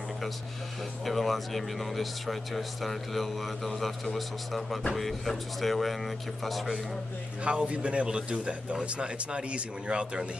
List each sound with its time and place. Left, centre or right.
1.0 s speech: centre
7.4 s speech: right